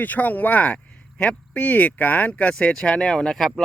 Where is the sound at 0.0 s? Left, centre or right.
Left.